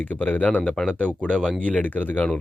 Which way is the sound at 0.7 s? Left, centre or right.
Left.